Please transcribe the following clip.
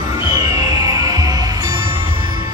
(no speech)